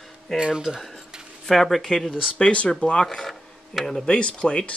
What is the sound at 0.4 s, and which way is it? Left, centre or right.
Speech, centre.